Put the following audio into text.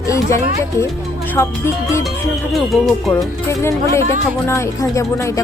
এই জার্নিটাকে সব দিক দিয়ে ভীষণভাবে উপভোগ করো। প্রেগনেন্ট বলে এটা খাবো না, এখানে যাবো না, এটা।